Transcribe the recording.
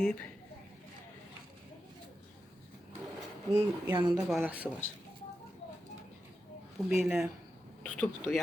Bunun yanında balası var. Bu belə tutubdur.